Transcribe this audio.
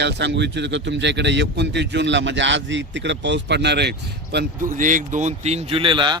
सांगू इच्छितो की तुमच्या इकडे 29 जूनला म्हणजे आज तिकडे पाऊस पडणार आहे, पण 1, 2, 3 जुलैला.